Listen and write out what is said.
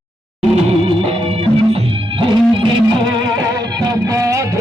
గుండె కోత బాధ.